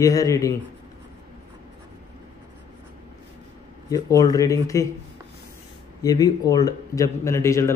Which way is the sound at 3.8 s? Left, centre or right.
Centre.